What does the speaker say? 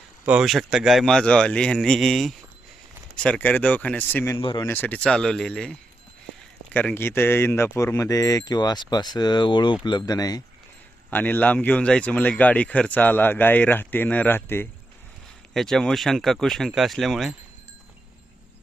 पाहू शकता, गाय माझं आली. ह्यांनी सरकारी दवाखान्यात सिमेंट भरवण्यासाठी चालवलेले, कारण की इथं इंदापूरमध्ये किंवा आसपास वळू उपलब्ध नाही आणि लांब घेऊन जायचं म्हणजे गाडी खर्च आला, गाय राहते न राहते, याच्यामुळे शंका कुशंका असल्यामुळे.